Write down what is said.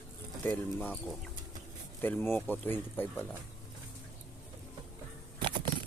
Telmaco. Telmoco 25 pala.